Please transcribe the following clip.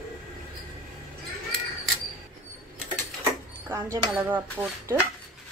காஞ்ச மிளகா போட்டு.